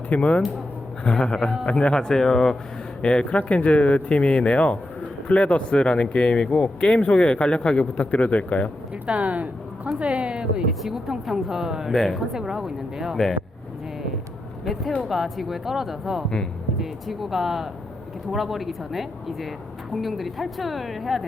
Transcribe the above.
팀은 안녕하세요. 예, 크라켄즈 팀이네요. 플랫어스라는 게임이고 게임 소개 간략하게 부탁드려도 될까요? 일단 컨셉은 이제 지구 평평설 컨셉으로 하고 있는데요. 이제 meteor가 지구에 떨어져서 이제 지구가 이렇게 돌아버리기 전에 이제 공룡들이 탈출해야.